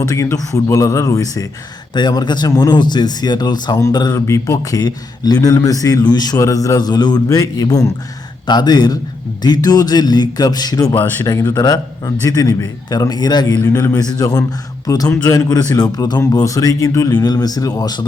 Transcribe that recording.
মতো কিন্তু ফুটবলাররা রয়েছে। তাই আমার কাছে মনে হচ্ছে সিয়াটল সাউন্ডারের বিপক্ষে লিওনেল মেসি, লুইস সুয়ারেজরা জ্বলে উঠবে এবং তাদের দ্বিতীয় যে লিগ কাপ শিরোপা সেটা কিন্তু তারা জিতে নিবে। কারণ এর আগে লিওনেল মেসি যখন প্রথম জয়েন করেছিল, প্রথম বছরেই কিন্তু লিওনেল মেসির অসাধারণ।